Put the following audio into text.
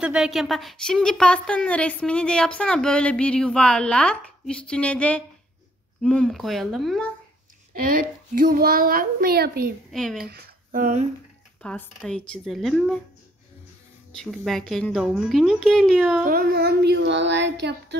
Berken şimdi pastanın resmini de yapsana, böyle bir yuvarlak. Üstüne de mum koyalım mı? Evet, yuvarlak mı yapayım? Evet. Tamam. Pastayı çizelim mi? Çünkü Berke'nin doğum günü geliyor. Tamam, yuvarlak yaptım.